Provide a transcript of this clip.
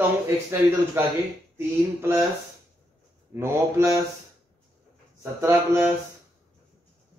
हूं एक स्टेप इधर उचका के 3 + 9 + 17 प्लस।